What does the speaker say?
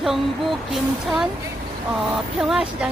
경북 김천 평화시장.